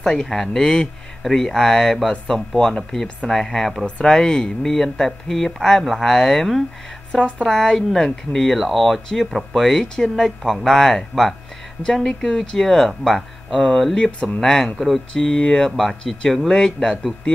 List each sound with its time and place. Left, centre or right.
0.0 s speech: centre
7.1 s speech: left
7.4 s speech: centre
8.5 s speech: centre
15.7 s speech: centre